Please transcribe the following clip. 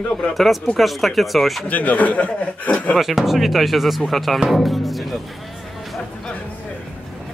Teraz pukasz w takie coś. Dzień dobry. No właśnie, przywitaj się ze słuchaczami. Dzień dobry.